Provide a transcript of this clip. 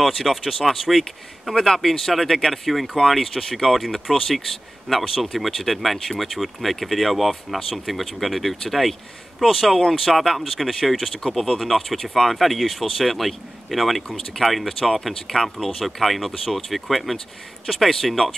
Started off just last week, and with that being said, I did get a few inquiries just regarding the Prusiks, and that was something which I did mention which I would make a video of, and that's something which I'm going to do today. But also alongside that, I'm just going to show you just a couple of other knots which I find very useful, certainly, you know, when it comes to carrying the tarp into camp and also carrying other sorts of equipment. Just basically knots.